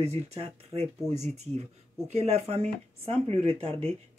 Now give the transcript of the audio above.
Résultat très positif. Ok la famille, sans plus retarder.